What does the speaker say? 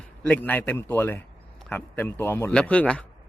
เหล็กในเต็มตัวเลยครับ เต็มตัวหมดเลย แล้วผึ้งอะ